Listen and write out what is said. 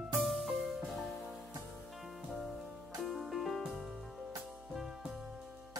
(no speech)